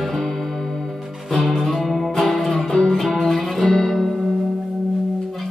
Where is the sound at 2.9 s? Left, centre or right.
Centre.